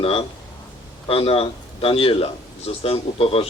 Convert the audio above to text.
Pana Daniela. Zostałem upoważniony.